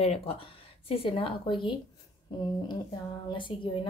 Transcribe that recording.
ꯂꯩꯔꯦꯀꯣ꯫ ꯁꯤꯁꯤꯅ ꯑꯩꯈꯣꯏꯒꯤ ꯉꯁꯤꯒꯤ ꯑꯣꯏꯅ꯫